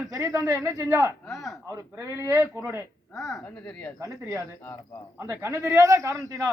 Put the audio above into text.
பெரிய தந்தை என்ன செஞ்சார்? அவர் பிறவிலேயே குருடு, கண்ணு தெரியாது. கண்ணு தெரியாது. அந்த கண்ணு தெரியாத காரணத்தினால்.